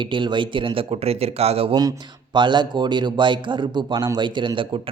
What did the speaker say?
வீட்டில் வைத்திருந்த குற்றத்திற்காகவும் பல கோடி ரூபாய் கருப்பு பணம் வைத்திருந்த குற்ற.